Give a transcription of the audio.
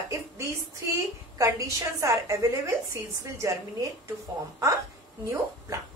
If these three conditions are available, seeds will germinate to form a new plant.